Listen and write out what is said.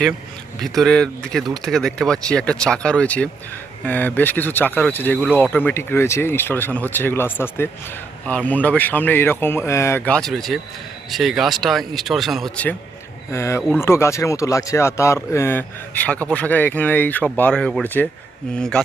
ভিতরের দিকে দূর থেকে দেখতে পাচ্ছি একটা চাকা রয়েছে, বেশ কিছু চাকা রয়েছে যেগুলো অটোমেটিক রয়েছে, ইনস্টলেশন হচ্ছে সেগুলো আস্তে আস্তে। আর মণ্ডপের সামনে এরকম গাছ রয়েছে, সেই গাছটা ইনস্টলেশন হচ্ছে, উল্টো গাছের মতো লাগছে। আর তার শাখা পোশাখা এখানে এই সব বার হয়ে পড়েছে। গাছ।